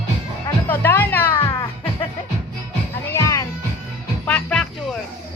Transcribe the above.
Ano to? Darna! Ano yan? Fracture.